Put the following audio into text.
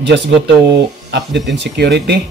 Just go to update and security.